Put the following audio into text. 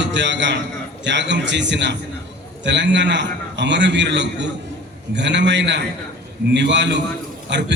త్యాగం చేసిన తెలంగాణ అమరవీరులకు ఘనమైన నివాళులు.